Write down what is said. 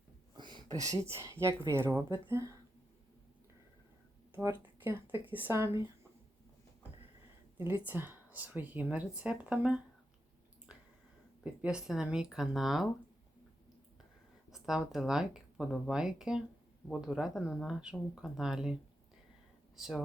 Пишіть, як ви робите тортики такі самі. Діліться своїми рецептами. Підписуйтесь на мій канал. Ставте лайки, вподобайки. Буду рада на нашому каналі. Всього.